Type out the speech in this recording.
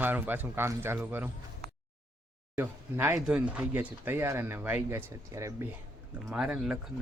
મારું પાછું કામ ચાલુ કરું. જો, નાહી ધોઈને થઈ ગયા છે તૈયાર અને વાઈ ગયા છે અત્યારે 2. તો મારે ને લખન.